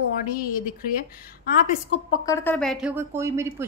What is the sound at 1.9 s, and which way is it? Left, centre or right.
A woman's voice, centre.